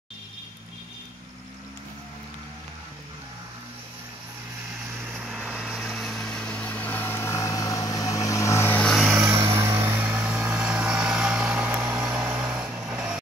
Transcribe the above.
(no speech)